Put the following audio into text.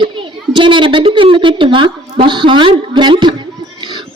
ಜನರ ಬದುಕನ್ನು ಕಟ್ಟುವ ಮಹಾನ್ ಗ್ರಂಥ.